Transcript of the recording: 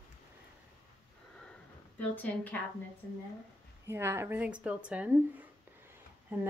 Built-in cabinets in there. Yeah, everything's built in. And